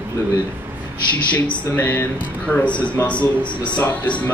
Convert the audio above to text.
Fluid. She shapes the man, curls his muscles, the softest.